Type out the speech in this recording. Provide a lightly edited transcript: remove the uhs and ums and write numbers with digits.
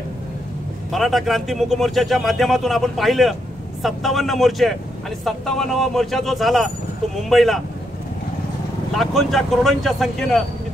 मराठा क्रांती मूक मोर्चाच्या माध्यमातून आपण पाहिलं 57 मोर्चे आणि 57वा मोर्चा जो झाला तो मुंबईला लाखोंच्या करोडोंच्या संख्येनं.